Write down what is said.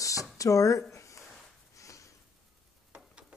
Start.